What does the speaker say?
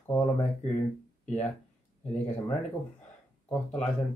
30. Eli semmoinen niin kohtalaisen.